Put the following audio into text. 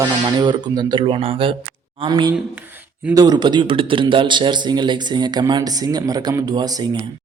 நம் அனைவருக்கும் தந்தருள்வானாக. ஆமீன். இந்த ஒரு பதிவு பிடித்திருந்தால் ஷேர் செய்யுங்க, லைக் செய்யுங்க, கமெண்ட் செய்யுங்க, மறக்காமல் துவா செய்யுங்க.